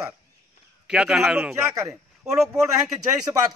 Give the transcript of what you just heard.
क्या कहना है उन लोगों का? क्या करें, वो लोग बोल रहे हैं कि जय से बात।